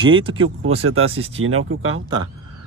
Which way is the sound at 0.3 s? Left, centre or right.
Right.